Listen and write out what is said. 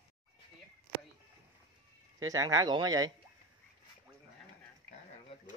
Xe sạn thả ruộng hả vậy?